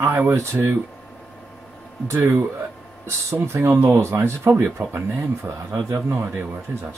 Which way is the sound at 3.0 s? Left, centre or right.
Right.